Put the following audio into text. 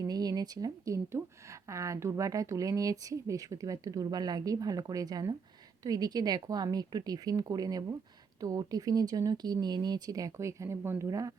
দিনেই এনেছিলাম, কিন্তু দুর্বাটা তুলে নিয়েছি। বৃহস্পতিবার তো দুর্বা লাগেই, ভালো করে জানো। তো এদিকে দেখো আমি একটু টিফিন করে নেব। তো টিফিনের জন্য কি নিয়ে নিয়েছি দেখো এখানে বন্ধুরা।